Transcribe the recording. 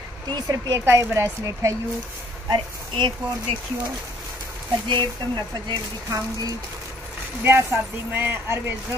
30 रुपये का ये ब्रेसलेट है यू। और एक और देखियो पजेब, तुमने पजेब दिखाऊंगी ब्याह शादी में। और वे जो।